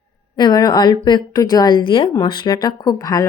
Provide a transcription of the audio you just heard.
এবারে অল্প একটু জল দিয়ে মশলাটা খুব ভালো।